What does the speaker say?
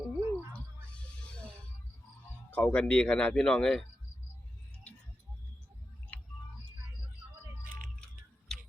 เข้ากันดีขนาดพี่น้องเอ้ย